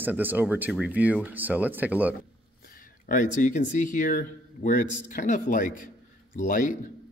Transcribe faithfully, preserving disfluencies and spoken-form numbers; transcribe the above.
Sent this over to review, so let's take a look. All right, so you can see here where it's kind of like light.